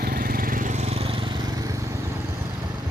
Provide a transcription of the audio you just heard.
(no speech)